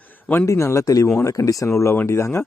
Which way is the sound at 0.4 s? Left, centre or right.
Left.